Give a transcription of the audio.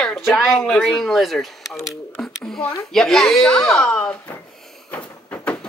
Giant green lizard. Yep. Yeah. Good job.